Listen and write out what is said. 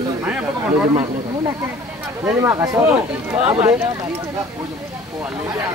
Ini jemak nih. Ini jemak kasur. Apa deh?